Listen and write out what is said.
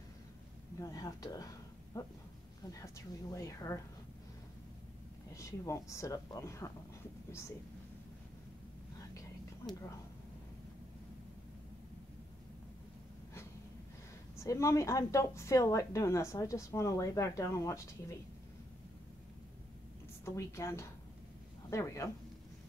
I'm gonna have to relay her. Okay, she won't sit up on her own. Let me see. Okay, come on, girl. Say, Mommy, I don't feel like doing this. I just want to lay back down and watch TV. It's the weekend. Oh, there we go.